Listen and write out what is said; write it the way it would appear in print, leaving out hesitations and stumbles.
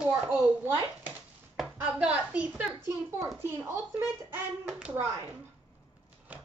401. I've got the 13-14 Ultimate and Prime.